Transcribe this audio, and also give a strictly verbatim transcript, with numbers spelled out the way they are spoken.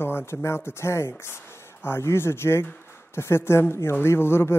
On to mount the tanks. Uh, use a jig to fit them, you know, leave a little bit.